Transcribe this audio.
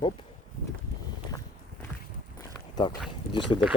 Оп. Так, підійшли до.